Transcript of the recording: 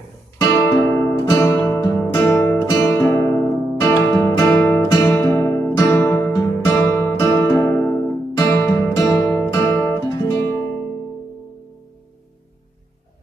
(no speech)